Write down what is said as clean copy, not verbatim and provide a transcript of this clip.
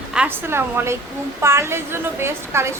আসসালামু আলাইকুম। পার্লের জন্য বেস্ট কালেকশন।